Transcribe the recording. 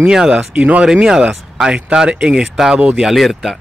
Agremiadas y no agremiadas a estar en estado de alerta.